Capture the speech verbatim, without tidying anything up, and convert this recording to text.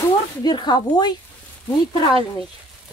Торф верховой, нейтральный.